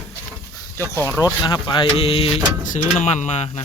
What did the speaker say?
เจ้าของรถนะครับ ไป ซื้อน้ำมันมานะ